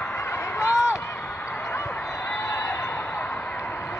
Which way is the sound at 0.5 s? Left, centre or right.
Left.